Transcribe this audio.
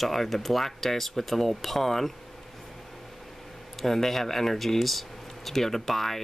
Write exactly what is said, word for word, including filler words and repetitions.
Are the black dice with the little pawn, and they have energies to be able to buy.